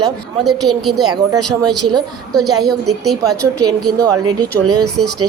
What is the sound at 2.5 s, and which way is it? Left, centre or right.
Speech, centre.